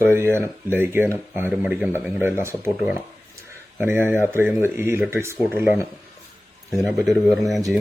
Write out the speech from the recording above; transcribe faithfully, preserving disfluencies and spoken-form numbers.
ചെയ്യാനും ലൈക്ക് ചെയ്യാനും ആരും മടിക്കണ്ട. നിങ്ങളുടെ എല്ലാം സപ്പോർട്ട് വേണം. അങ്ങനെ ഞാൻ യാത്ര ചെയ്യുന്നത് ഈ ഇലക്ട്രിക് സ്കൂട്ടറിലാണ്. ഇതിനെപ്പറ്റി ഒരു വിവരണം ഞാൻ ചെയ്യുന്നു.